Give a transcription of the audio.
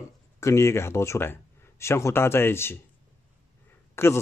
各捏一个耳朵出来，相互搭在一起，各自。